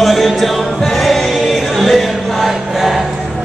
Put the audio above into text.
But it don't pay to live like that.